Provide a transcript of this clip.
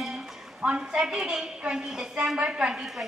On Saturday, 20 December 2020.